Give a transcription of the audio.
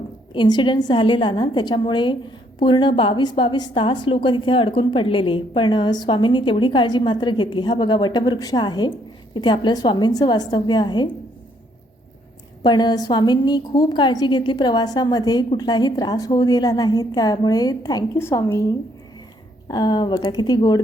Incident झालेला ना, त्याच्यामुळे पूर्ण 22-22 तास लोक तिथे अडकून पडलेले. पण स्वामींनी तेवढी काळजी मात्र घेतली. हा बघा वटवृक्ष आहे, तिथे आपलं स्वामींचं वास्तव्य आहे. पण स्वामींनी खूप काळजी घेतली प्रवासामध्ये, कुठलाही त्रास होऊ दिला नाही, त्यामुळे thank you स्वामी. बघा किती गोड.